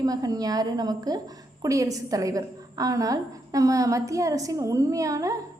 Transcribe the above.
குடிமகன் யார்? நமக்கு குடியரசுத் தலைவர். ஆனால் நம்ம மத்திய அரசின் உண்மையான